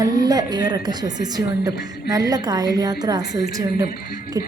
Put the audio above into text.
നല്ല എയറൊക്കെ ശ്വസിച്ചുകൊണ്ടും നല്ല കായൽ യാത്ര ആസ്വദിച്ചുകൊണ്ടും.